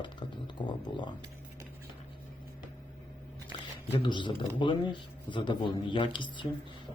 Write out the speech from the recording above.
Картка додаткова була. Я дуже задоволений якістю.